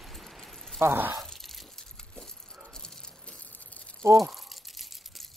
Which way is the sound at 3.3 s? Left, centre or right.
Left.